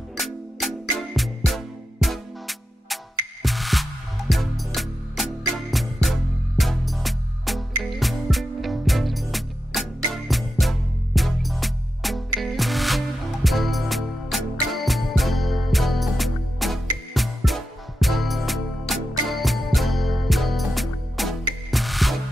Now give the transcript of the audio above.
(no speech)